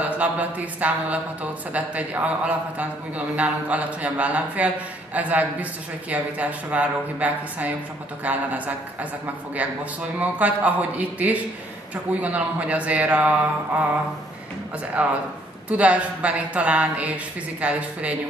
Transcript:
Labda, 10 támadó labdapatót szedett egy alapvetően úgy gondolom, hogy nálunk alacsonyabb ellenfél. Ezek biztos, hogy kijavításra váró hibák, hiszen jobb csapatok ellen ezek meg fogják bosszulni magukat, ahogy itt is, csak úgy gondolom, hogy azért a tudásbeni talán és fizikális fölényünk.